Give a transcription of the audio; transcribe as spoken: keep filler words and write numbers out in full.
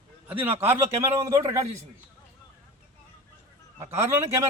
అది నా కారులో కెమెరా ఉంది కాబట్టి రికార్డ్ చేసింది. ఆ కారులోనే కెమెరా.